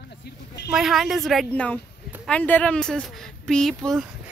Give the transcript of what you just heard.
My hand is red now, and there are people.